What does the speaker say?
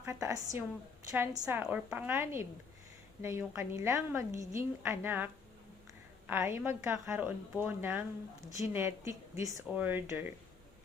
Napakataas yung tsansa or panganib na yung kanilang magiging anak ay magkakaroon po ng genetic disorder.